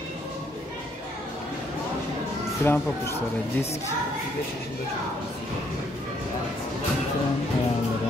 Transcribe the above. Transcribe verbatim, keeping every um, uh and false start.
Fren papuçları, disk, fren ayarları.